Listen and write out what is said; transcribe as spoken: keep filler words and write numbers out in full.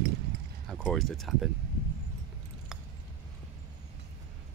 How Corey's the tap in.